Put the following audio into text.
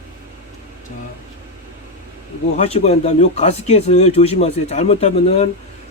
자, 이거 하시고 난 다음에 요 가스켓을 조심하세요. 잘못하면은